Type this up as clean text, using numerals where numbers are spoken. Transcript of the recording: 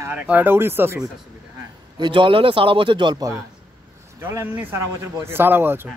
আর একটা উড়িষ্যার সুবিধা। হ্যাঁ, এই জল হলে সারা বছর জল পাবে। জল এমনি সারা বছর বইতে সারা বছর।